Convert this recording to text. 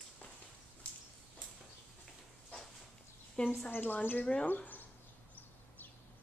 Inside laundry room.